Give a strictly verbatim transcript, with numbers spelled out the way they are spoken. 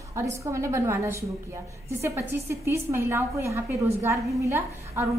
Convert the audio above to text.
और इसको मैंने बनवाना शुरू किया, जिससे पच्चीस से तीस महिलाओं को यहाँ पे रोजगार भी मिला और।